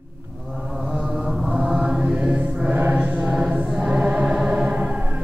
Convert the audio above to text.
Upon his precious head.